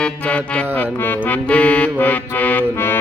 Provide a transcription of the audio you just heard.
చట నుండి వచ్చును.